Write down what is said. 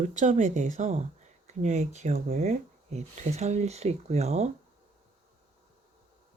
요점에 대해서 그녀의 기억을 되살릴 수 있고요.